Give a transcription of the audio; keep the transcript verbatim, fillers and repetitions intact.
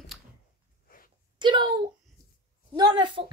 Good old Nightmare Fox.